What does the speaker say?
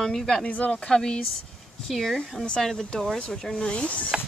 You've got these little cubbies here on the side of the doors, which are nice.